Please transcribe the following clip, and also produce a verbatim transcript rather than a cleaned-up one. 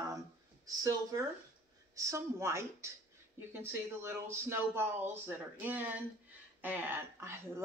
Um, silver, some white. You can see the little snowballs that are in, and I love